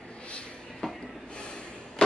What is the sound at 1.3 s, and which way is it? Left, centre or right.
Snort, left.